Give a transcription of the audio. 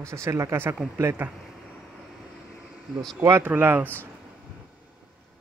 Vamos a hacer la casa completa, los cuatro lados.